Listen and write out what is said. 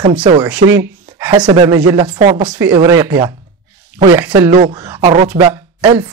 25 حسب مجلة فوربس في إفريقيا، ويحتل الرتبة.